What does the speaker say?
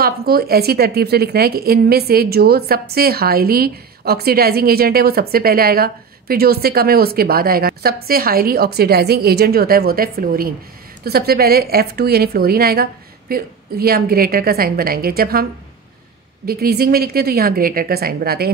आपको ऐसी तरतीब से लिखना है कि इनमें से जो सबसे highly oxidising agent है वो सबसे पहले आएगा, फिर जो उससे कम है वो उसके बाद आएगा। सबसे highly oxidising agent जो होता है वो होता है फ्लोरीन। तो सबसे पहले F2 यानी फ्लोरीन आएगा, फिर ये हम ग्रेटर का साइन बनाएंगे। जब हम डिक्रीजिंग में लिखते हैं तो यहाँ ग्रेटर का साइन बनाते हैं।